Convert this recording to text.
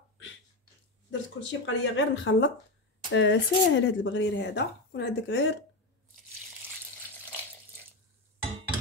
درت كلشي، بقى ليا غير نخلط. ساهل هذا البغرير هذا، يكون عندك غير.